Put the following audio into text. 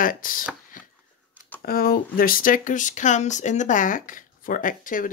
Oh, their stickers comes in the back for activity.